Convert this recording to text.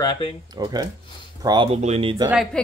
Wrapping. Okay. Probably need that. Did I pick